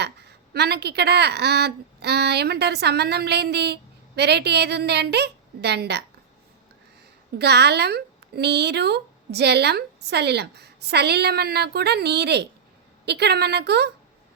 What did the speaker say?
మనకి ఇక్కడ ఏమంటారు, సంబంధం లేనిది వెరైటీ ఏది ఉంది అంటే దండ. గాలం, నీరు, జలం, సలిలం. సలిలం అన్నా కూడా నీరే. ఇక్కడ మనకు.